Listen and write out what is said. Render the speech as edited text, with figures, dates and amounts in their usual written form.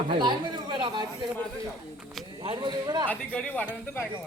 आधी गडी वाटा, नंतर बायका.